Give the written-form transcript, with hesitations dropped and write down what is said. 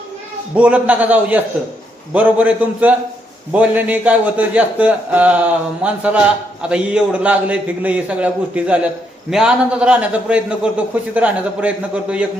बोलत नका जाऊ जास्त. बरोबर आहे तुमचं. बोलल्याने काय होतं जास्त माणसाला आता ही एवढं लागलंय फिगलंय, हे सगळ्या गोष्टी झाल्यात. मी आनंदात राहण्याचा प्रयत्न करतो, खुशीत राहण्याचा प्रयत्न करतो. एक.